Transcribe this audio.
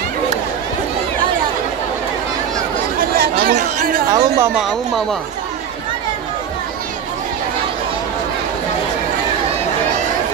Amin mama, amin mama.